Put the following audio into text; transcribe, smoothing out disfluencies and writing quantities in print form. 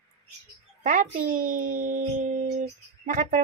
Papi!